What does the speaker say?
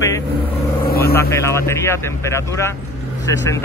Voltaje de la batería, temperatura, 60.